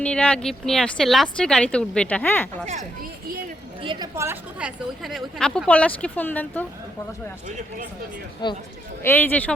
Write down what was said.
Gift নিয়ে আসছে, লাস্টের গাড়িতে উঠবে এটা। হ্যাঁ। ইয়েটা পলাশ কোথায় আছে? ওইখানে ওইখানে। আপু, পলাশকে ফোন দেন তো। ও, এই যে সব।